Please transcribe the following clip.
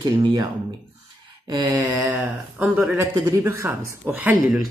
الكلمة يا أمي. انظر إلى التدريب الخامس. أحلل.